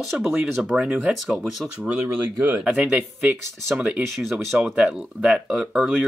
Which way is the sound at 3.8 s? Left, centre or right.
Centre.